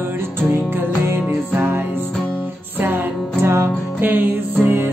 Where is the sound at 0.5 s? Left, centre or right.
Right.